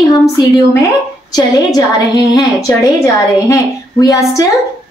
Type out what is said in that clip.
हम सीढ़ियों में चले जा रहे हैं, चढ़े जा रहे हैं। We are still.